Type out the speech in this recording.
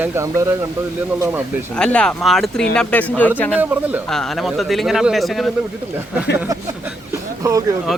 ഞാൻ കാന്താര കണ്ടോ ഇല്ലേ എന്നുള്ളതാണ് അപ്ഡേഷൻ. അല്ല, ആട് 3ന്റെ അപ്ഡേഷൻ ചോദിച്ചു അങ്ങനെ. ഞാൻ പറഞ്ഞല്ലോ. അങ്ങനെ മൊത്തത്തിൽ ഇങ്ങനെ അപ്ഡേഷൻ. എന്നെ വിട്ടിട്ടില്ല. ഓക്കെ.